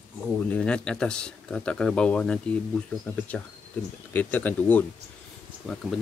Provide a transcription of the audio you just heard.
Oh, dia naik atas. Kalau tak ke bawah nanti boost tu akan pecah. Kereta akan turun. Akan.